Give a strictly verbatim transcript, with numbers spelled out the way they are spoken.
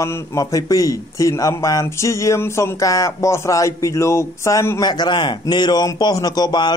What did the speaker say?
ម្ភៃពីរ T N M បានព្យាយាមសុំការបកស្រាយពីលោកសែមមករា នាយរងប៉ុស្តិ៍នគរបាល។